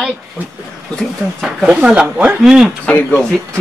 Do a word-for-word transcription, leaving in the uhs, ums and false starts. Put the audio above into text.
Uy, kusing itang chika. Huwag na lang, oy. Hmm. Sige, go. Si,